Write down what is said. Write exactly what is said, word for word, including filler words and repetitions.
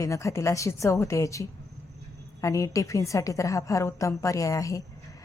खातील अशी चव होते याची आणि टिफिनसाठी तर हा फार उत्तम पर्याय आहे.